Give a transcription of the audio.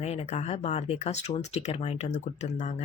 எனக்காக பாரதி அக்கா stone sticker வாங்கிட்டு வந்து கொடுத்துருந்தாங்க.